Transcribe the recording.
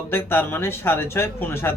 অর্ধেক, তার মানে 6.5, 6.75।